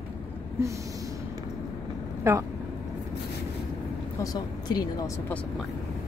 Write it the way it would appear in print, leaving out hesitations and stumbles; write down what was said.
Ja. Og så Trine da, som passer på meg.